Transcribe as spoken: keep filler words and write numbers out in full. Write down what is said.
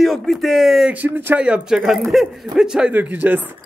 Yok bir tek. Şimdi çay yapacak anne ve çay dökeceğiz.